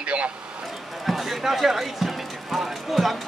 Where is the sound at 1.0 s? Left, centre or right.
Centre.